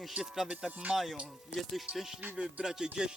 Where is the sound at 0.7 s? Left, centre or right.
Right.